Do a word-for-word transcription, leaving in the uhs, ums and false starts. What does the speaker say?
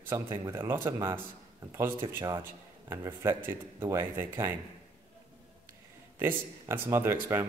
something with a lot of mass and positive charge and reflected the way they came. This and some other experiments.